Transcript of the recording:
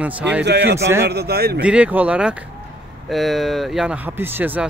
Sahibi kimse da dahil mi? Direkt olarak yani hapis cezası.